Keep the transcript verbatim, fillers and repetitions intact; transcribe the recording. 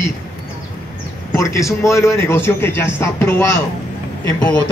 Porque es un modelo de negocio que ya está probado en Bogotá.